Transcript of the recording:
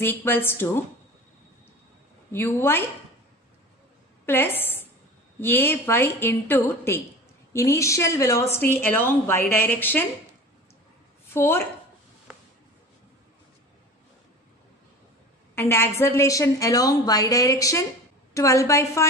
Equals to uy plus ay into t. Initial velocity along y direction 4 and acceleration along y direction 12 by 5.